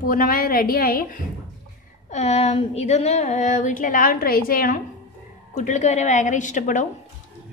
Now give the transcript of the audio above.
പൂർണ്ണമായി റെഡിയായി. ഇതൊന്ന് വീട്ടിലെല്ലാവരും ട്രൈ ചെയ്യണം. കുട്ടികൾക്ക് വരെ ഭയങ്കര ഇഷ്ടപ്പെടും.